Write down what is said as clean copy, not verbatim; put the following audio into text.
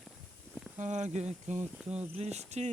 আগে কত বৃষ্টি।